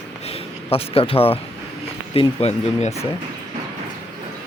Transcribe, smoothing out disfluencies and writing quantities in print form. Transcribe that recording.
5 কাঠা 3 পয়েন্ট জমি আছে।